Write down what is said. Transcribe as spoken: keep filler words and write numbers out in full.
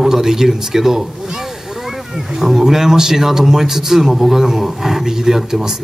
ことはできるんですけど、あの羨ましいなと思いつつ、まあ、僕はでも右でやってます。